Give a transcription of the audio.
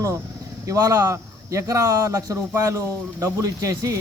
ఇవాళ ఎకరా 1,00,000 రూపాయలు డబ్బులు ఇచ్చేసి.